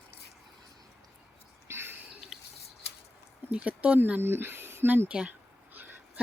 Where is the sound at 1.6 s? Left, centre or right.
Right.